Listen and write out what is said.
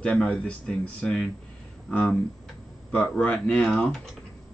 Demo this thing soon. But right now,